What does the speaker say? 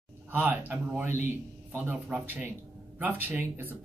Hi, I'm Roy Lee, founder of RuffChain. RuffChain is a